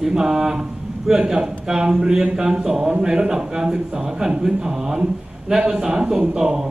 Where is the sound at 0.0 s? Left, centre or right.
Centre.